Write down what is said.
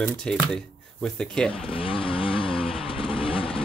Rim tape with the kit.